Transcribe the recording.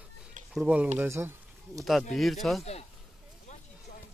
Football हुँदैछ, उता भिड छ।